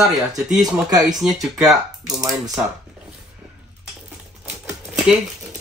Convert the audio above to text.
Ya, jadi semoga isinya juga lumayan besar. Oke.